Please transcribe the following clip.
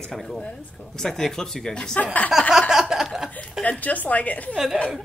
It's kind of cool. That is cool. Looks like the eclipse you guys just saw. Yeah, just like it. I know.